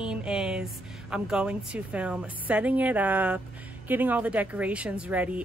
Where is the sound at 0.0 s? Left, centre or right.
Centre.